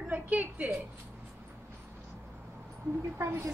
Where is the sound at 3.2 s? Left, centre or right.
Right.